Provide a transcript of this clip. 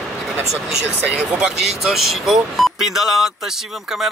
Nie wiem, na przykład mi się chce, nie wiem, chłopaki, coś siku? Pindola, to siwą kamerą.